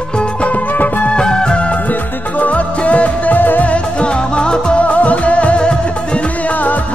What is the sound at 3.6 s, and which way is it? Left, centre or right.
Music, left.